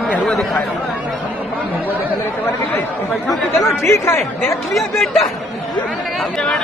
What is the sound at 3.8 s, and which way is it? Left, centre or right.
Speech, left.